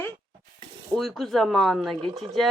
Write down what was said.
Uyku zamanına geçeceğiz.